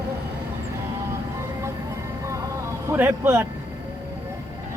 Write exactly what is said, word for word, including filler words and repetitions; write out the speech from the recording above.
ผู้ใดเปิด